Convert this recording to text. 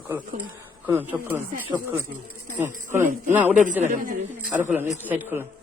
খুলুন, খুলুন, সব খুলুন, সব খুলুন। হ্যাঁ, খুলুন। না, ওটার ভিতরে রাখেন। আরো খুলুন, এই সাইড খুলুন।